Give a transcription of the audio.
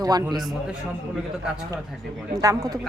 One piece মধ্যে সম্পূর্ণ কিন্তু কাজ করা থাকবে। দাম কত?